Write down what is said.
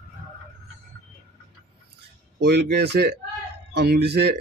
Oil के ऐसे उंगली से।